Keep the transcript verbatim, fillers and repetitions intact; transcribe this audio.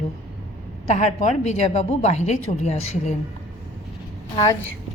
তাহার পর বিজয়বাবু বাহিরে চলিয়া আসিলেন। আজ।